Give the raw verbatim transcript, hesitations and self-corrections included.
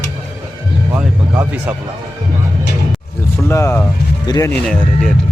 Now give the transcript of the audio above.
வாங்க, இப்போ காஃபி சாப்பிட்லாம். இது ஃபுல்லாக பிரியாணி ரெடி ஆகிட்டு.